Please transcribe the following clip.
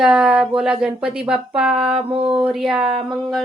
बोला गणपती बाप्पा मोरया, मंगल.